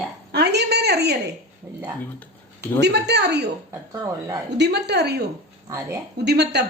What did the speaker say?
ആനിയമ്മേനെ അറിയല്ലേ? ഇല്ല. ഉദിമറ്റം അറിയോ? എത്ര കൊല്ലായി. ഉദിമറ്റം അറിയോ? ആരെ? ഉദിമറ്റം.